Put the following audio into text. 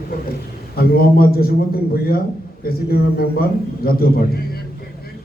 আমি Mohammad Jasimuddin Bhuiyan, president member, জাতীয় party.